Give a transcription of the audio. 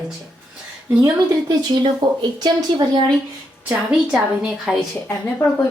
છે. નિયમિત રીતે જે લોકો એક ચમચી વરિયાળી ચાવી ચાવીને ખાય છે, એમને પણ કોઈ